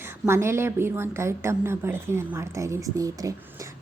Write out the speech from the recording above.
ಮನೆಯಲ್ಲೇ ಇರುವಂಥ ಐಟಮ್ನ ಬಳಸಿ ನಾನು ಮಾಡ್ತಾಯಿದ್ದೀನಿ ಸ್ನೇಹಿತರೆ.